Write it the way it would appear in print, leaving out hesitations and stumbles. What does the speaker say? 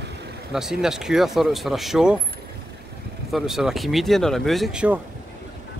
When I seen this queue, I thought it was for a show. I thought it was for a comedian or a music show.